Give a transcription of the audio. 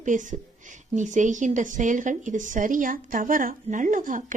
பேசு. நீ செய்கின்ற செயல்கள் இது சரியா தவறா நல்லதா?